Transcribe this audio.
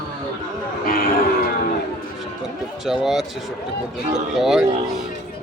77 চাওয়া, 66 পর্যন্ত কয়।